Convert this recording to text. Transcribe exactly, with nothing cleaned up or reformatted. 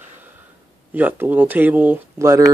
You got the little table, letter.